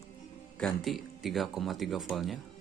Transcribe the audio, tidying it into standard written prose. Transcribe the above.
Ganti 3,3 voltnya.